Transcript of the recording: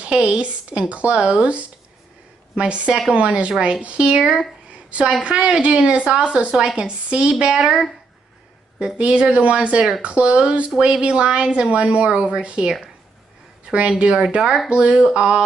Encased and closed. My second one is right here. So I'm kind of doing this also so I can see better that these are the ones that are closed wavy lines, and one more over here. So we're going to do our dark blue all